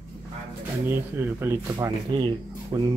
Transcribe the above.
อันนี้คือผลิตภัณฑ์ที่คุณ